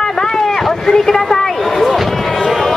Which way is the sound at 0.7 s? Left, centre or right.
Centre.